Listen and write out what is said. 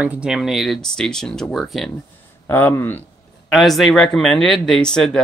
Uncontaminated station to work in. As they recommended, they said to